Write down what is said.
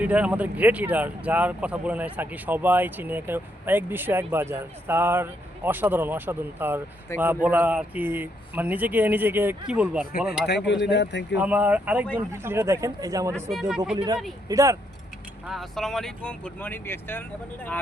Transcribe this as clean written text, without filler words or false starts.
Leader, আমাদের great leader, যার কথা বলে নাই তাকে সবাই চিনে, এক বিশ্ব এক বাজার। তার অসাধারণ অসাধারণ তার বলা আর কি, মানে নিজেকে নিজেকে কি বলবো আর বলার ভাষা প্রকাশ নাই। Thank you Leader, thank you. আমার আরেকজন লিডার দেখেন, এই যে আমাদের শ্রদ্ধেয় গোকুল লিডার। লিডার। হ্যাঁ, আসসালামু আলাইকুম, good morning DXN.